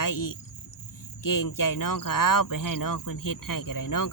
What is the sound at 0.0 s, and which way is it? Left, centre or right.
Speech, left.